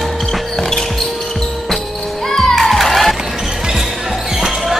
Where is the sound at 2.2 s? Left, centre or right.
Centre.